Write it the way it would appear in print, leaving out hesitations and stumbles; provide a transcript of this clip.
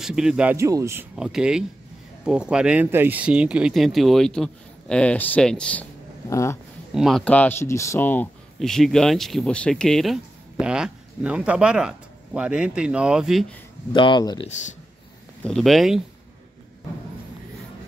Possibilidade de uso, ok? Por 45,88 cents. Tá? Uma caixa de som gigante que você queira, tá? Não tá barato, 49 dólares. Tudo bem?